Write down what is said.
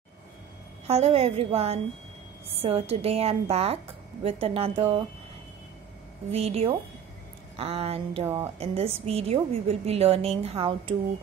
Hello everyone. So today I'm back with another video, and in this video we will be learning how to